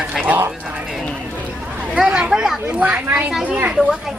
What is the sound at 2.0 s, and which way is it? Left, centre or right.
Speech, centre.